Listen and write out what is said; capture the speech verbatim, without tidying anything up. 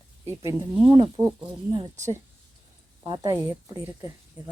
இப்போ இந்த மூணு பூ ஒன்று வச்சு பார்த்தா எப்படி இருக்குது?